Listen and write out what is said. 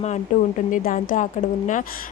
అంటూ ఉంటుంది. దాంతో అక్కడ ఉన్న.